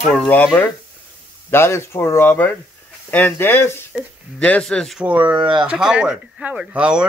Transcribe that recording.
For Robert. That is for Robert. And this is for Howard. Howard.